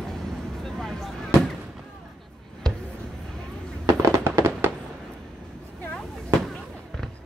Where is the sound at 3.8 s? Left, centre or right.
Right.